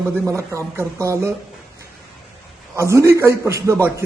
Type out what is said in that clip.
मला काम करता आलं. अजूनही काही प्रश्न बाकी.